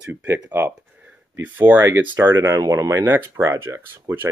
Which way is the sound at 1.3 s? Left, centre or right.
Right.